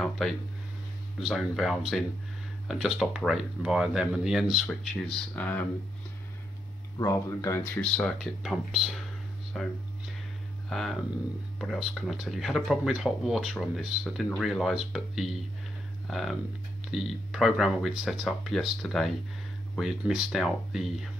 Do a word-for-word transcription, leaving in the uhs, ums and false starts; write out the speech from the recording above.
Outlet zone valves in and just operate via them and the end switches, um, rather than going through circuit pumps. So um, what else can I tell you? Had a problem with hot water on this. I didn't realise, but the um, the programmer we'd set up yesterday, we had missed out the